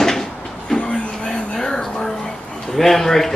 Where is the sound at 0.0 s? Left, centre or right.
Centre.